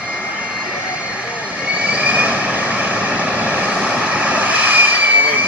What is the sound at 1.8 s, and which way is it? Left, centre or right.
Vehicle, right.